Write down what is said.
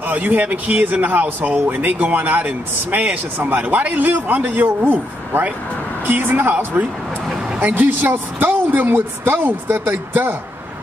You having kids in the household and they going out and smashing somebody. Why they live under your roof, right? Kids in the house, read. And ye shall stone them with stones that they die.